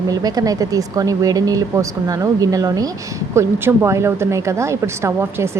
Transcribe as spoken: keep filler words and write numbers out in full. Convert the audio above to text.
Mill మేకర్ని అయితే తీసుకొని వేడి నీళ్ళు పోసుకున్నాను గిన్నెలోని. కొంచెం బాయిల్ అవుతున్నాయి కదా, ఇప్పుడు స్టవ్ ఆఫ్ చేసి.